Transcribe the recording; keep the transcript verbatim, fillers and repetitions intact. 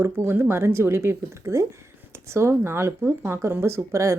ஒரு பூ வந்து மறைஞ்சு ஒளி போய் பூத்துருக்குது. ஸோ நாலு பூ பார்க்க ரொம்ப சூப்பராக.